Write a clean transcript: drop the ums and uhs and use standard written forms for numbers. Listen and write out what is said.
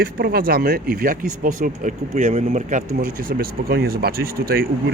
Wprowadzamy i w jaki sposób kupujemy numer karty, możecie sobie spokojnie zobaczyć. Tutaj u góry.